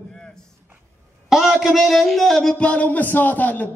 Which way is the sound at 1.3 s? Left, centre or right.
Centre.